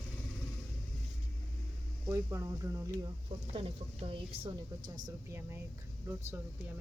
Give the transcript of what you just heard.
કોઈ પણ ઓઢણું લ્યો, ફક્ત ને ફક્ત 150 રૂપિયામાં એક, 150 રૂપિયામાં.